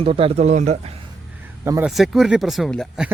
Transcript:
തൊട്ടടുത്തുള്ളതുകൊണ്ട് നമ്മുടെ സെക്യൂരിറ്റി പ്രശ്നവുമില്ല.